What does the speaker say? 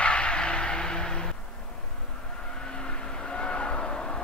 (no speech)